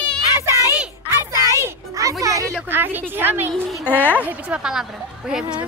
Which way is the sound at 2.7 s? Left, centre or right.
Right.